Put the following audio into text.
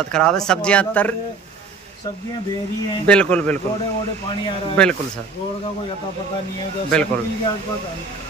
खराब है, सब्जियां तर सब्जियां बह रही हैं। बिल्कुल बिल्कुल, गोड़े गोड़े पानी आ रहा है। बिल्कुल सर। रोड का कोई अता पता नहीं है। बिल्कुल। के आसपास।